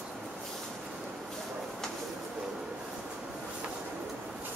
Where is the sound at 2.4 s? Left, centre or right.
Centre.